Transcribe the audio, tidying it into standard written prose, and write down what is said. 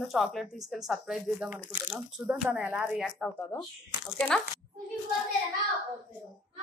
Chocolate తీసుకెళ్ళి surprise చేద్దాం అనుకుంటున్నాం. చూద్దాం తను ఎలా రియాక్ట్ అవుతుందో. ఓకేనా?